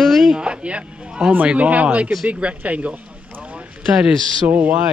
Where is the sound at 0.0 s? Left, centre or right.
Centre.